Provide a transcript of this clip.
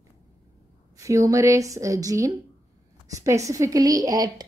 fumarase gene, specifically at